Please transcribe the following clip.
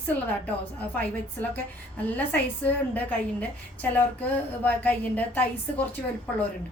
ഉള്ളതാട്ടോ. 5XL നല്ല size ഉണ്ട് കയ്യിന്റെ. ചിലവർക്ക് കയ്യിന്റെ തൈസ് കുറച്ച് വലുപ്പമുള്ളവരുണ്ട്.